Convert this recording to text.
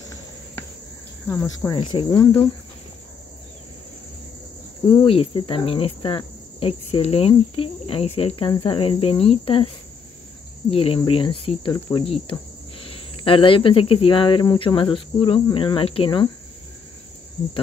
Vamos con el segundo. Uy, este también está excelente. Ahí se alcanza a ver venitas y el embrioncito, el pollito. La verdad yo pensé que se iba a ver mucho más oscuro, menos mal que no.